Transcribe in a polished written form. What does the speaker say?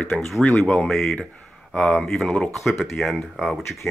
Everything's really well made. Even a little clip at the end, which you can't.